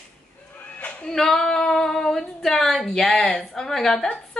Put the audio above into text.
No, it's done. Yes. Oh my God, that's so